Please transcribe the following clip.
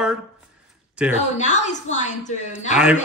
Derek. Oh, now he's flying through. Now